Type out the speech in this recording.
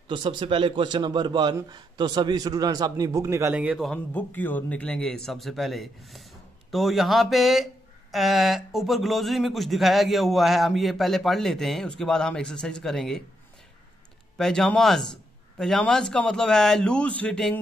तो सबसे पहले क्वेश्चन नंबर 1, तो सभी स्टूडेंट्स अपनी बुक निकालेंगे, तो हम बुक की ओर निकलेंगे सबसे पहले। तो यहाँ पे ऊपर ग्लोसरी में कुछ दिखाया गया हुआ है, हम ये पहले पढ़ लेते हैं, उसके बाद हम एक्सरसाइज करेंगे। पैजामाज, पैजामाज का मतलब है लूज फिटिंग।